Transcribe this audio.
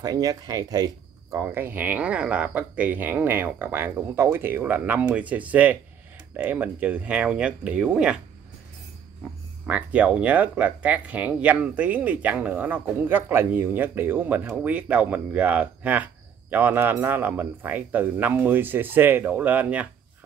Phải nhớt hai thì. Còn cái hãng là bất kỳ hãng nào các bạn cũng tối thiểu là 50cc để mình trừ hao nhớt điểu nha. Mặc dầu nhớt là các hãng danh tiếng đi chăng nữa nó cũng rất là nhiều nhớt điểu, mình không biết đâu mình gờ ha. Cho nên nó là mình phải từ 50cc đổ lên nha.